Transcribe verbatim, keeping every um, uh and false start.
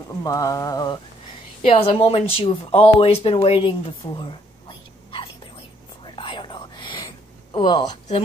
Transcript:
Uh, yeah, the moment you've always been waiting before. Wait, have you been waiting for it? I don't know. Well, the